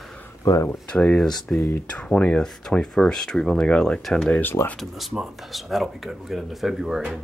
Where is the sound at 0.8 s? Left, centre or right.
Left.